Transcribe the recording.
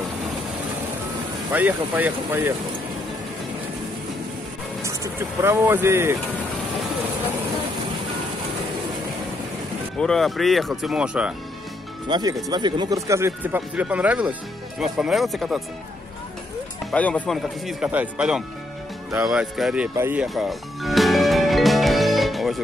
Поехал, поехал, поехал. Чук-чук-чук, паровозик. Ура, приехал Тимоша. Тимофейка, Тимофейка, ну-ка расскажи, тебе понравилось? Тимош, понравилось кататься? Пойдем посмотрим, как сидит катается. Пойдем. Давай, скорее, поехал. Очень.